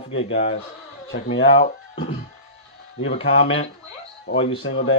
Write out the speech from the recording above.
Forget, guys, check me out. Leave a comment for all you single dads.